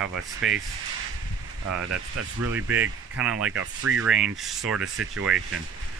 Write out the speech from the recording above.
Have a space that's really big, kind of like a free range sort of situation.